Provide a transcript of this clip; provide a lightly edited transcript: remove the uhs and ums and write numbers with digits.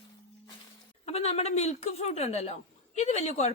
അപ്പൊ നമ്മുടെ milk fruit ഉണ്ടല്ലോ, ഇത് വലിയ